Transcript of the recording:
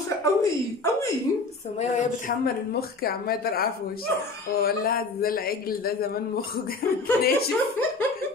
قوي قوي. سمية وهي بتحمر المخ عمالة ترقع في وشها، وأقول لها ده العجل ده زمان مخه جامد ناشف.